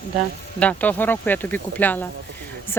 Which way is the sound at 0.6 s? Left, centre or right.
Centre.